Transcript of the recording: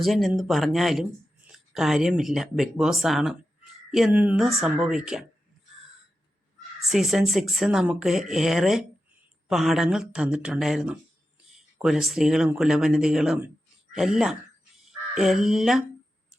എന്ന് പറഞ്ഞാലും കാര്യമില്ല, ബിഗ് ബോസാണ്, എന്തും സംഭവിക്കാം. സീസൺ 6 നമുക്ക് ഏറെ പാഠങ്ങൾ തന്നിട്ടുണ്ടായിരുന്നു. കുലസ്ത്രീകളും കുലവനിതകളും എല്ലാം എല്ലാം.